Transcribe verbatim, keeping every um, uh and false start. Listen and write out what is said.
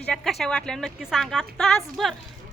कशा वाटल्या नक्की सांगा. तासभर.